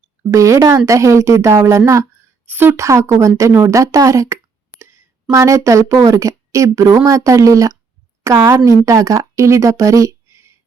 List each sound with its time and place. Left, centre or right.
0.3 s speech: right
2.5 s speech: right
2.7 s speech: right
4.8 s a sound: right
5.3 s speech: right